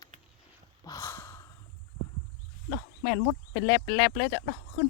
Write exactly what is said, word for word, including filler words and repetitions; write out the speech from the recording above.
เนาะแม่นหมดเป็นแลบเป็นแลบเลยจ้ะเนาะขึ้น